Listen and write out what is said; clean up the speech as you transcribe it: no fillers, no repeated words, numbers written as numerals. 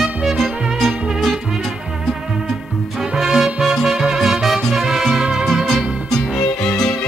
(no speech)